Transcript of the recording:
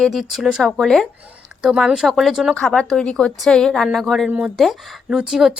দিচ্ছিল সকলের। তো মামি সকলের জন্য খাবার তৈরি করছে এই রান্নাঘরের মধ্যে, লুচি হচ্ছে।